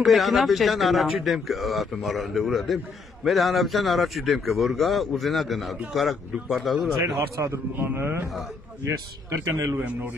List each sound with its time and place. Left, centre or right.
0.0 s speech: centre
7.2 s a man's voice: right
7.8 s a man's voice: right